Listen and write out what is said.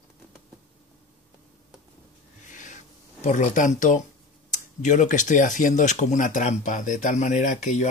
Por lo tanto, yo lo que estoy haciendo es como una trampa, de tal manera que yo